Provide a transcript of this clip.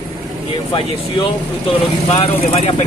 Quien falleció fruto de los disparos de varias personas.